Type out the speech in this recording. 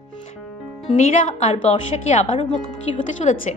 নীরা আর বর্ষা কি আবারও মুখোমুখি হতে চলেছে?